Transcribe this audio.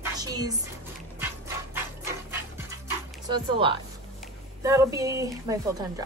Cheese. So it's a lot. That'll be my full-time job.